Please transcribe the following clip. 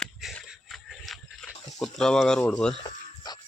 कुत्रा बघा रोडवर.